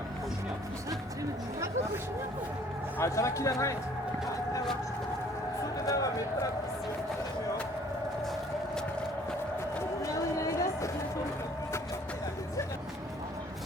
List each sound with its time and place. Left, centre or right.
3.0 s speech: left
5.8 s speech: left
10.0 s a sound: left